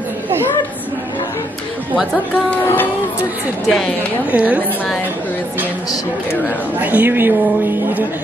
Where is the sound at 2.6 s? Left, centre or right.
Left.